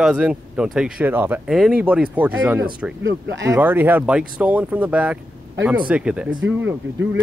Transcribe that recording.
Cousin, don't take shit off of anybody's porches on this street. Look, we've already had bikes stolen from the back. I'm sick of this. The dude.